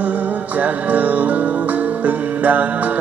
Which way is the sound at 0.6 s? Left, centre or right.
Right.